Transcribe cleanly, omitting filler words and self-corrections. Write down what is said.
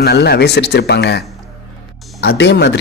நல்லாவே சிரிச்சிருப்பாங்க. அதே மாதிரி.